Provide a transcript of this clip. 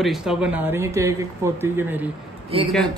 रिश्ता बना रही है कि एक एक पोती है मेरी, ठीक है।